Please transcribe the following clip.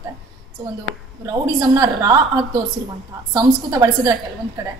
So ಒಂದು ರೌಡಿಸಮ್ನ ರಾ ಆಗಿ ತೋರಿಸಿರುವಂಥ, ಸಂಸ್ಕೃತ ಬಳಸಿದ್ರೆ ಕೆಲವೊಂದು ಕಡೆ.